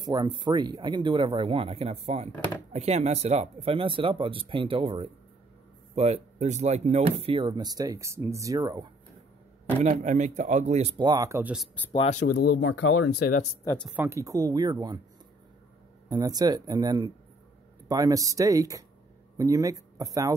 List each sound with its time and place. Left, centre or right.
0.0 s speech: centre
9.8 s speech: right; by 11.8 s centre
11.9 s speech: left
12.8 s speech: left
13.2 s speech: left
13.7 s speech: centre
13.9 s speech: centre
16.1 s speech: centre